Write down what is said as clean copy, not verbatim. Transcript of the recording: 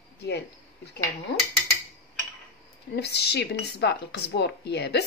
ديال الكمون. نفس الشيء بالنسبة للقزبور يابس.